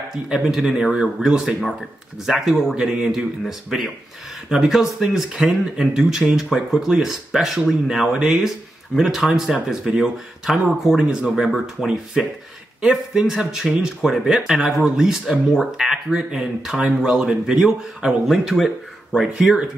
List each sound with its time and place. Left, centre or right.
0.3 s speech: centre